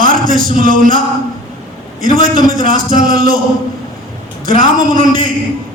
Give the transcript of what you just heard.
భారతదేశంలో ఉన్న 29 రాష్ట్రాలలో గ్రామము నుండి